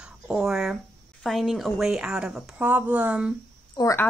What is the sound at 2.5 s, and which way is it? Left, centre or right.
Speech, right.